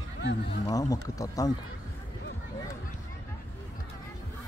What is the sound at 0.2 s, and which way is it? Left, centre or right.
Speech, left.